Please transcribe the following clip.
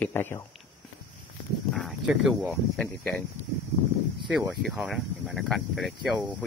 大家好。啊，这个我前几天是我时候呢，你们来看这个教会。